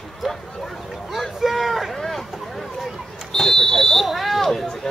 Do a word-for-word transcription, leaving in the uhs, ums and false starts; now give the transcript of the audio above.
Different types of events.